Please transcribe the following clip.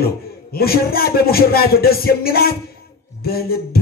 ነው። ሙሽራ በሙሽራይቱ ደስ የሚላት በልብ።